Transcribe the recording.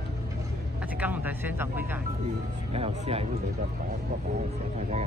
啊，一工毋知旋转几摆。伊还有写，伊个白。